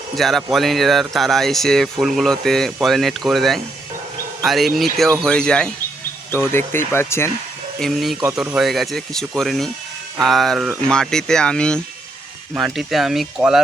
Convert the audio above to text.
যারা পলিনেটার তারা এসে ফুলগুলোতে পলিনেট করে দেয়, আর এমনিতেও হয়ে যায়। তো দেখতেই পাচ্ছেন এমনি কতর হয়ে গেছে, কিছু করিনি। আর মাটিতে আমি কলার।